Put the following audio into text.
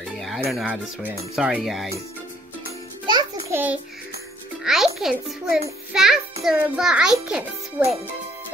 Yeah, I don't know how to swim. Sorry, guys. That's okay. I can swim faster, but I can swim.